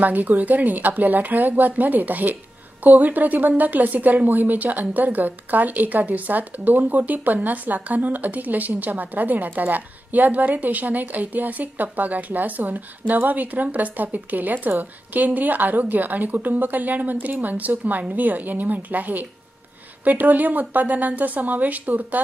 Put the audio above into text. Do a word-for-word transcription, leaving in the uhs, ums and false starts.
मांगी कुलकर्णी आपल्याला ठळक बातम्या देत आहे. कोविड प्रतिबंधक लसीकरण मोहिमेच्या अंतर्गत काल एका दिवसात दोन कोटी पन्नास लाखांहून अधिक लशींच्या मात्रा देण्यात आल्या. याद्वारे देशानं एक ऐतिहासिक टप्पा गाठला असून नवा विक्रम प्रस्थापित केल्याचं केंद्रीय आरोग्य आणि कुटुंब कल्याण मंत्री मनसुख मांडवीय यांनी म्हटलं आहे. पेट्रोलियम उत्पादनांचा समावेश तूर्तास.